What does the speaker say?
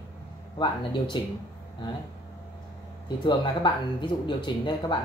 Các bạn là điều chỉnh. Đấy. Thì thường là các bạn ví dụ điều chỉnh đây, các bạn.